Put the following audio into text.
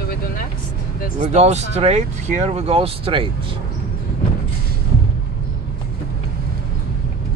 We do next? There's a We go straight, here we go straight.